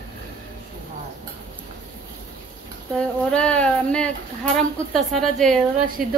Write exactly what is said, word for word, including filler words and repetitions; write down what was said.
তো ওরা এমনি হারাম কুত্তা ছাড়া যে ওরা সিদ্ধ।